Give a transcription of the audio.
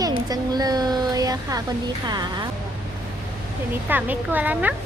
ก่งจังเลยอะค่ะ คนดีค่ะ เดี๋ยวนี้ตาไม่กลัวแล้วนะ